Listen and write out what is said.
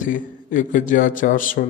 1400.